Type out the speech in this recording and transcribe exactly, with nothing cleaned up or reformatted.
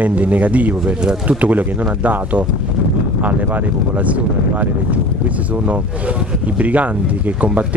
In negativo per tutto quello che non ha dato alle varie popolazioni, alle varie regioni. Questi sono i briganti che combattevano.